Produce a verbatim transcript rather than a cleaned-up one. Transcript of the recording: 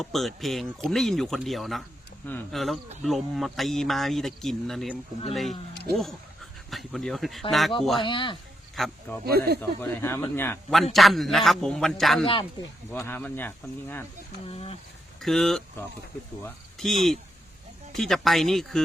เปิดเพลง ผมได้ยินอยู่คนเดียวเนาะ อืม เออแล้วลมมาตีมามีแต่กลิ่นอะไรเนี่ยผมก็เลย โอ้ไปคนเดียว น่ากลัว ไปบ่ฮะ ครับ ตอบบ่ได้ตอบบ่ได้หามันยาก วันจันทร์นะครับ ผมวันจันทร์ ย่านติ บ่หามันยากมันมีงาน อืม คือ ตอบก็คือตัว ที่ที่จะไปนี่คือ